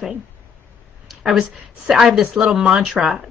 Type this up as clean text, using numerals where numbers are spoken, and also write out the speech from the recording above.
I have this little mantra.